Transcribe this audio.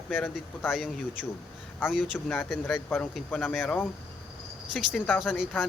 Meron din po tayong YouTube. Ang YouTube natin, Red Parunquin po, na merong 16,800.